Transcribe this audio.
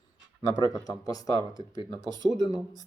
Наприклад, там поставити відповідно посудину.